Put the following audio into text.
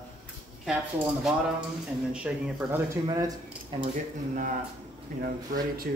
capsule on the bottom and then shaking it for another 2 minutes, and we're getting you know, ready to